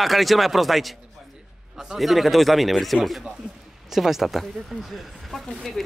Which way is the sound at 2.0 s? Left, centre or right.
Centre.